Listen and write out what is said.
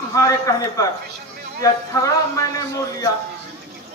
तुम्हारे कहने पर यह झगड़ा मैंने मोल लिया।